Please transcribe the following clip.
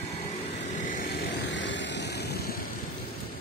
(no speech)